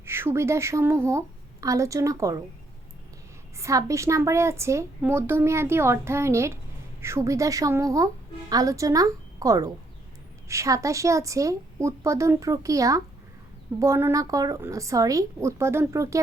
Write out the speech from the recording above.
সুবিধাসমূহ আলোচনা করো। 26 নম্বরে আছে মধ্যমেয়াদী অর্থায়নের সুবিধাসমূহ আলোচনা করো। 27-এ আছে উৎপাদন প্রক্রিয়া বর্ণনা করো, সরি, উৎপাদন প্রক্রিয়া।